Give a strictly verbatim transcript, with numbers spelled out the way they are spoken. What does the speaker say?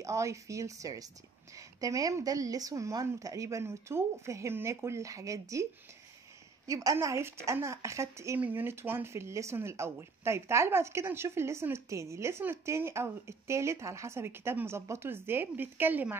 I feel thirsty. تمام، ده ال lesson واحد تقريبا و اتنين، فهمناه كل الحاجات دي. يبقى أنا عرفت أنا اخدت إيه من unit واحد في ال lesson الأول. طيب تعالى بعد كده نشوف ال lesson التاني. ال lesson التاني أو التالت على حسب الكتاب مظبطه إزاي، بيتكلم.